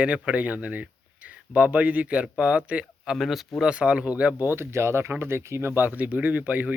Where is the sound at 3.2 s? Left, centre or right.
Centre.